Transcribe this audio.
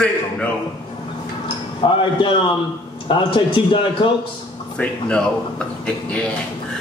Say no. All right, then, I'll take 2 Diet Cokes. Say no. Yeah.